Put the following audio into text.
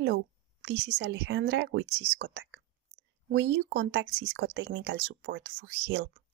Hello, this is Alejandra with CiscoTAC. When you contact Cisco Technical Support for help